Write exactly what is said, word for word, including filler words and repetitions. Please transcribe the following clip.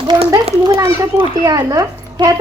गोंडस मूल आमच्या पोटी आलं. ह्यात.